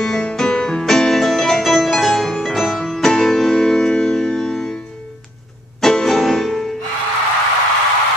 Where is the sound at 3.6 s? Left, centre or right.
Centre.